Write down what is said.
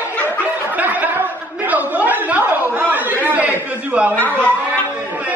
Nigga, what? No. You said because you always go.